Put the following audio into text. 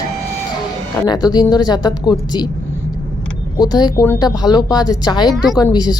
কারণ এতদিন ধরে যাতায়াত করছি, কোথায় কোনটা ভালো পাওয়া যায়, চায়ের দোকান বিশেষ।